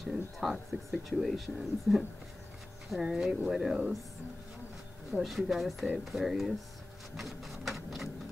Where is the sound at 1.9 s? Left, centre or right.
Centre.